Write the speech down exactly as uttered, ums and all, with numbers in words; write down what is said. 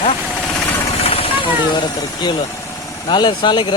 ನೋಡಿ, ಇವರ ಹತ್ರ ಕೇಳುವ. ನಾಳೆ ಶಾಲೆಗೆ.